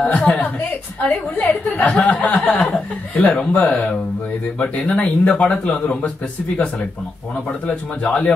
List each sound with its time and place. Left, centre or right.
0.1 s a man's voice: left